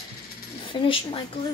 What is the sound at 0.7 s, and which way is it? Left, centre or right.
Speech, left.